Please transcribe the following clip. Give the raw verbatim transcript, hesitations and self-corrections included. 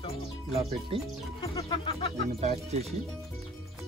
ఇలా పెట్టి దీన్ని ప్యాక్ చేసి.